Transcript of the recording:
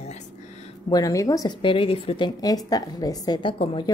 Bueno amigos, espero y disfruten esta receta como yo.